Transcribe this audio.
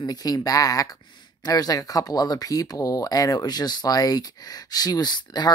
They came back. There was like a couple other people, and it was just like her.